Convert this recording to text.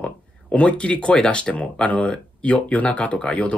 思いっきり声出しても、夜中とか夜